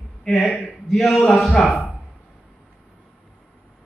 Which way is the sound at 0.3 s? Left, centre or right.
Centre.